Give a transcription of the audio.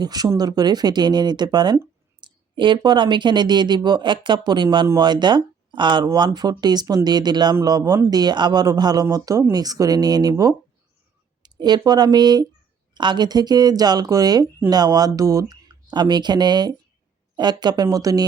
সুন্দর করে ফেটিয়ে নিয়ে নিতে পারেন। এরপর আমি এখানে দিয়ে দিব 1 কাপ পরিমাণ ময়দা আর 1/4 স্পুন দিয়ে দিলাম লবণ, দিয়ে আবারও ভালো মতো মিক্স করে নিয়ে নিব। এরপর আমি আগে থেকে জাল করে নেওয়া দুধ আমি এখানে 1 কাপের মতো নিয়ে।